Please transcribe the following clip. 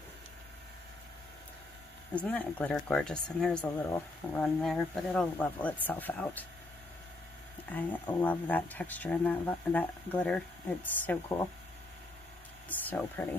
Isn't that glitter gorgeous? And there's a little run there, but it'll level itself out. I love that texture and that glitter. It's so cool. So pretty.